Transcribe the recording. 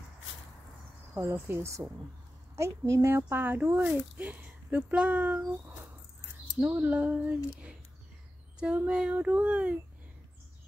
คลอโรฟิลสูง เอ้ยมีแมวป่าด้วย หรือเปล่า นู่นเลย เจอแมวด้วย